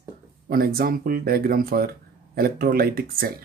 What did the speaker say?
One example diagram for electrolytic cell.